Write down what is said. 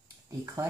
Declutter.